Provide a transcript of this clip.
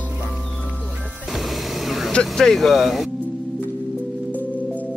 这个。